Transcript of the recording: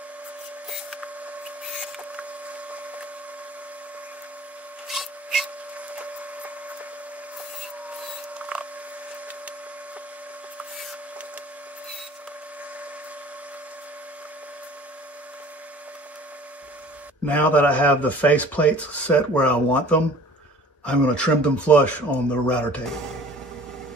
Now that I have the face plates set where I want them, I'm going to trim them flush on the router table.